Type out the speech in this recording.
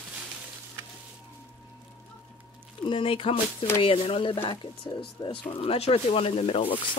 And then they come with three, and then on the back it says this one. I'm not sure what the one in the middle looks